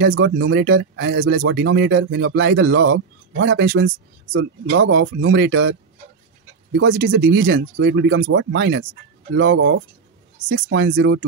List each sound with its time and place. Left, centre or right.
0.0 s speech: right